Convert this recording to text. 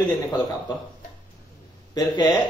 Di n quadro k. Perché?